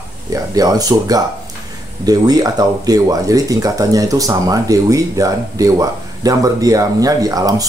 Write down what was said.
ya, di alam surga. Dewi atau dewa. Jadi tingkatannya itu sama, dewi dan dewa. Dan berdiamnya di alam